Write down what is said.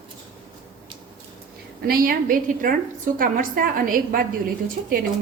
અને અહીંયા 2થી 3 સૂકા મરચાં અને એક બાદિયું લીધું છે, તેને.